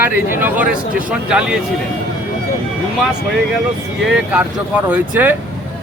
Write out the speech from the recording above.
রেজিনগরের station জ্বালিয়েছিলেন। 2 মাস হয়ে গেল CA কার্যকর হয়েছে।